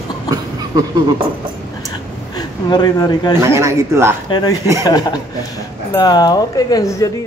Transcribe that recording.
Ngeri tarikannya. Enak-enak gitulah. Enak ya. Nah, oke guys, jadi